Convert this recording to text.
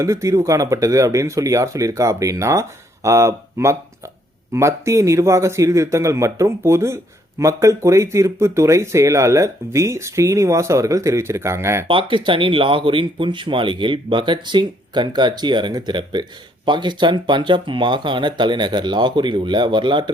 வந்து தீர்வு காணப்பட்டது அப்படின்னு சொல்லி யார் சொல்லியிருக்கா அப்படின்னா மத்திய நிர்வாக சீர்திருத்தங்கள் மற்றும் பொது மக்கள் குறை தீர்ப்பு துறை செயலாளர் we Srinivas அவர்கள் தெரிவிச்சிருக்காங்க. பாகிஸ்தானின் லாகூரின் புஞ்ச் மாளிகையில் பகத்சிங் கண்காட்சி அரங்கு திறப்பு. பாகிஸ்தான் பஞ்சாப் மாகாண தலைநகர் லாகூரில் உள்ள வரலாற்று